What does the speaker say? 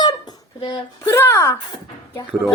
Pırıl. Pıra. Pro.